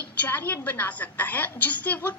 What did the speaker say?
Chariot बना सकता है जिससे वो।